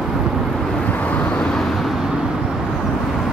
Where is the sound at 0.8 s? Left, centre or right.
Left.